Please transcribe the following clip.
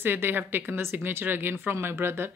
Say they have taken the signature again from my brother.